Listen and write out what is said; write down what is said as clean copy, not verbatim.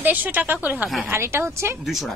150 টাকা করে হবে। আর এটা হচ্ছে 200 টাকা।